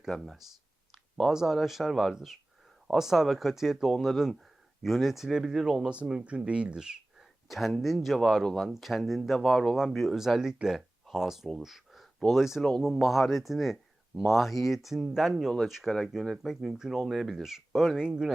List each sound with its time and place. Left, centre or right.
0.1 s speech: centre
1.3 s speech: centre
5.9 s speech: right
6.7 s a sound: centre
7.4 s speech: centre
8.2 s speech: centre
9.7 s speech: centre
11.6 s a sound: centre
12.3 s speech: centre
17.9 s speech: centre